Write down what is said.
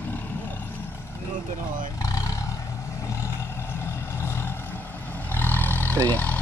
Kaya.